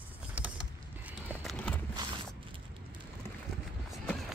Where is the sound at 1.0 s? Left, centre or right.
Centre.